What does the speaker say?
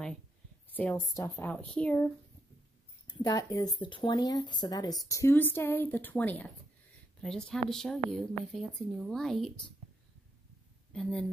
My sales stuff out here. That is the 20th, so that is Tuesday the 20th. But I just had to show you my fancy new light. And then